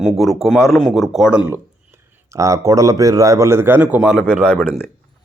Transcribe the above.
ముగ్గురు కుమారులు, ముగ్గురు కోడళ్ళు. ఆ కోడళ్ళ పేరు రాయబడలేదు కానీ కుమారుల పేరు రాయబడింది.